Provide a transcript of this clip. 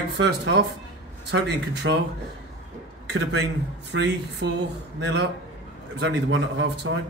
First half, totally in control. Could have been 3, 4 nil up. It was only the one at half time.